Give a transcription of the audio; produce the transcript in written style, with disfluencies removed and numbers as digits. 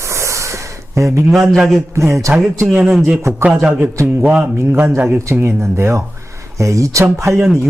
민간 자격증에는 이제 국가 자격증과 민간 자격증이 있는데요. 2008년